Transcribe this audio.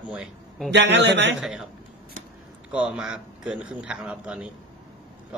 มวย อย่างนั้นเลยไหม ใช่ครับ ก็มาเกินครึ่งทางแล้วครับตอนนี้